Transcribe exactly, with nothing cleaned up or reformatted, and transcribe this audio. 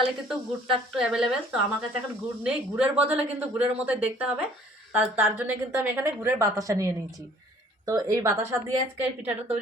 তাহলে কিন্তু গুড়টা একটু অ্যাভেলেবেল, তো আমার কাছে এখন গুড় নেই, গুড়ের বদলে কিন্তু গুড়ের মতো দেখতে হবে, তার তার জন্য কিন্তু আমি এখানে গুড়ের বাতাসা নিয়ে নিয়েছি। তো এই বাতাসা দিয়ে আজকে এই পিঠাটা তৈরি।